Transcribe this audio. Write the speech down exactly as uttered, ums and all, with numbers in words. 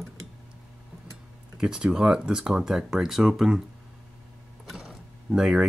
Gets too hot, this contact breaks open. Now your